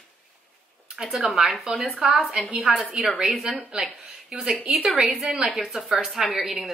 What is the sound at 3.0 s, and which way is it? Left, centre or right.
Speech, centre.